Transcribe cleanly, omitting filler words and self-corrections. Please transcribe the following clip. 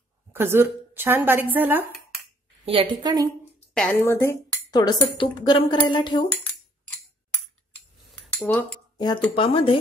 खजूर छान बारीक झाला. या ठिकाणी पॅनमध्ये थोडंसं तूप गरम करायला ठेवू व ह्या तुपामध्ये.